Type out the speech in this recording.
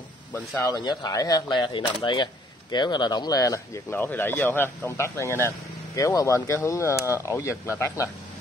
Bên sau là nhớ thải ha, le thì nằm đây nha. Kéo ra là đóng le nè, giật nổ thì đẩy vô ha, công tắc đây nha nè. Kéo qua bên cái hướng ổ giật là tắt nè.